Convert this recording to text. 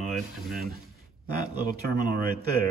And then that little terminal right there.